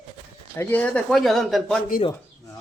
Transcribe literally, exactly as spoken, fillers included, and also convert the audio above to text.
હજી અત્યારે કોઈ ગયો ને તને ફોન કર્યો.